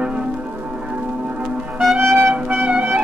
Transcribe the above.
(no speech)